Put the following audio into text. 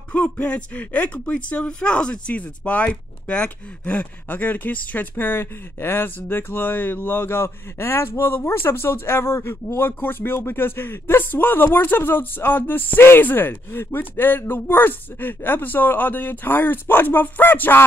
Poopants, incomplete 7,000 seasons. Bye. Back. Okay, the case is transparent. It has the Nickelodeon logo. It has one of the worst episodes ever. One course meal, because this is one of the worst episodes on this season. Which and the worst episode on the entire SpongeBob franchise.